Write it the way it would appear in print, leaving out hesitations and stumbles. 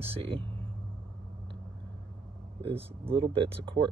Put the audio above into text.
See, there's little bits of quartz.